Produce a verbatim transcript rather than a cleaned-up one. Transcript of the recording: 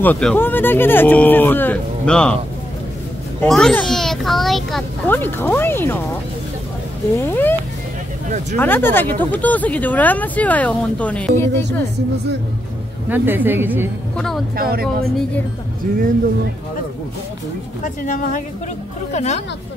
かったよ。コウメだけだよ、直接。なあ。鬼可愛かった。鬼可愛いの？えー、あなただけ特等席で羨ましいわよ、本当に。すいません。なんて正義士。これ持ってたらこう逃げるから。次年度の。勝ち生ハゲ来る来るかな。